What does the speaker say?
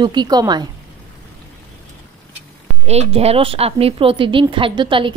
ঝুঁকি কমায়। এই ঢেঁড়স আপনি প্রতিদিন খাদ্য তালিকায়।